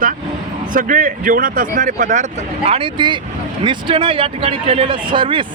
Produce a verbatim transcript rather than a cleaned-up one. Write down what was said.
सगळे जेवणात असणारे पदार्थ आणि ती निष्ठेनं या ठिकाणी केलेलं सर्व्हिस.